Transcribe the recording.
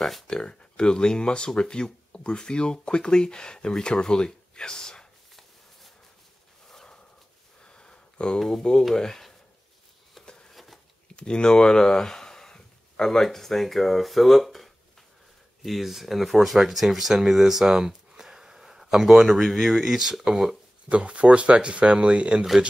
Factor. Build lean muscle, refuel quickly, and recover fully. Yes. Oh boy. You know what? I'd like to thank Philip. He's in the Force Factor team for sending me this. I'm going to review each of the Force Factor family individually.